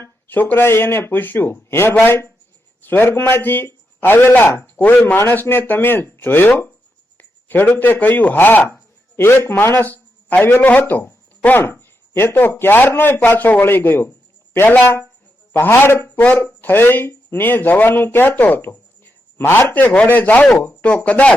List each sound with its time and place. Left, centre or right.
0.0 s speech: left
5.1 s a man's voice: left